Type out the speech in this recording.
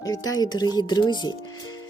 Вітаю, дорогі друзі!